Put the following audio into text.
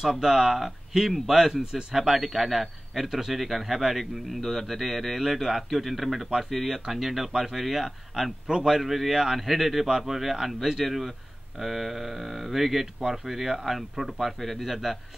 Of the heme biosynthesis, hepatic and erythrocytic and hepatic, those are the related to acute intermittent porphyria, congenital porphyria, and proporphyria, and hereditary porphyria, and vegetarian variegate porphyria and protoporphyria. These are the